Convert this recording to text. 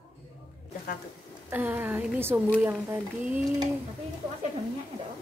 Udah kaku. Nah, ini sumbu yang tadi. Tapi ini kok masih ada minyaknya enggak?